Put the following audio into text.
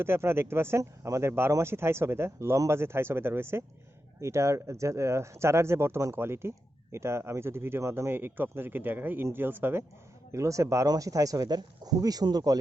আপনারা দেখতে পাচ্ছেন আমাদের 12 মাসি থাই সবেদা, লম্বা যে থাই সবেদা রয়েছে, এটার চারার যে বর্তমান কোয়ালিটি, এটা আমি যদি ভিডিওর মাধ্যমে একটু আপনাদেরকে দেখাই ইন ডিটেলসভাবে। এগুলো হচ্ছে 12 মাসি থাই সবেদার, খুবই সুন্দর কোয়ালিটি।